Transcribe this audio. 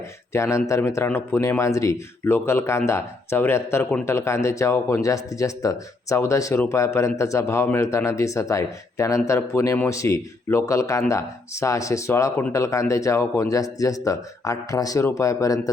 त्यानंतर मित्रांनो, पुणे मांजरी लोकल कांदा 74 क्विंटल कांद्याची आवक होऊन जास्तीत जास्त 1400 रुपयापर्यंतचा भाव मिळताना दिसत आहे. त्यानंतर पुणे मोशी लोकल कांदा 616 क्विंटल कांद्याची आवक होऊन जास्तीत जास्त 1800 रुपयापर्यंत.